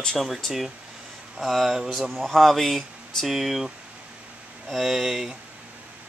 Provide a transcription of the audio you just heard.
Number 2. It was a Mojave to a